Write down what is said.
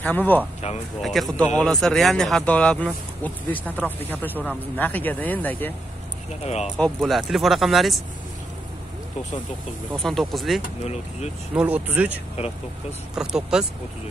Kami bor. Kami bor. Aka, xudo xohlasa, реальный xaridorlar bilan 35 ta atrofida gaplashaveramiz. Narxigada endi, aka. Shunaqaroq. Xo'p, bo'ladi. Telefon raqamlaringiz? 99 99lik 033 033 49 49 33.